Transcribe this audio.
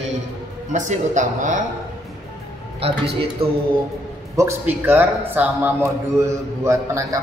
Mesin utama, habis itu box speaker sama modul buat penangkap.